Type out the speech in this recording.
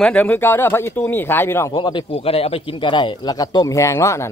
เหมือนเดิมคือเก่าเด้อ ผักอีตู่มีขายพี่น้องผม เอาไปปลูกก็ได้ เอาไปกินก็ได้ แล้วก็ต้มแห้งเนาะนั่น